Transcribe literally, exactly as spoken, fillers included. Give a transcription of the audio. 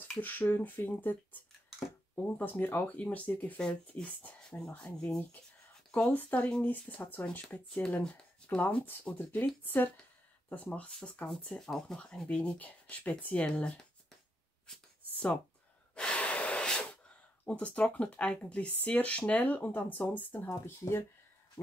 Für schön findet. Und was mir auch immer sehr gefällt, ist, wenn noch ein wenig Gold darin ist. Das hat so einen speziellen Glanz oder Glitzer. Das macht das Ganze auch noch ein wenig spezieller. So. Und das trocknet eigentlich sehr schnell und ansonsten habe ich hier